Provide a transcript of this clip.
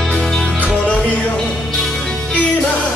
この身を今。